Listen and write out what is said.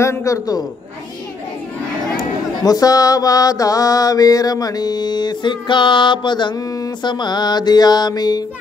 करतो. मुसावादा वीरमणी सिक्खापदं समाधियामि.